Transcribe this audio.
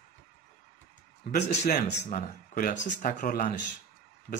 Biz ishlaymiz, mana ko'ryapsiz, takrorlanish. Biz.